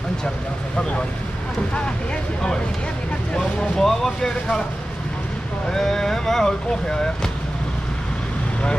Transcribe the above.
咱食两较袂乱。无啊，我叫你较啦。欸，马上予伊顾起来啊。来。